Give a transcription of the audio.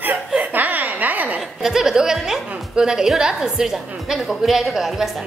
はい、なんやねん。例えば動画でね、こうなんかいろいろあったとするじゃん。なんかこう触れ合いとかがありました。